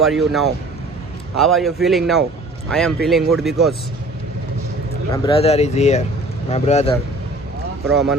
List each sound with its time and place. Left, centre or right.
0.0 s speech: centre
5.1 s speech: left